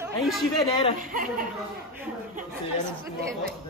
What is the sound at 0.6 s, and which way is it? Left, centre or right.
Speech, centre.